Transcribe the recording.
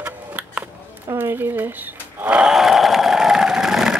I want to do this.